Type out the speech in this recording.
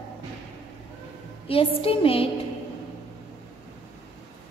Estimate.